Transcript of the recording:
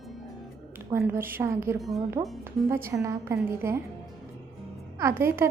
ಒಂದು ವರ್ಷ ಆಗಿರ್ಬೋದು, ತುಂಬ ಚೆನ್ನಾಗಿ ಬಂದಿದೆ. ಅದೇ ಥರ.